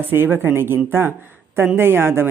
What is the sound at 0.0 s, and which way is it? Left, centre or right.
Speech, right.